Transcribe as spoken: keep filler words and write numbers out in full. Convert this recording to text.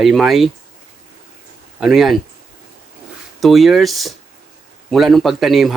Ay may ano yan, two years mula nung pagtanim.